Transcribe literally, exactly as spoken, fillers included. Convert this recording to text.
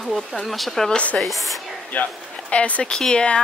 Rua pra mostrar pra vocês. Yeah. Essa aqui é.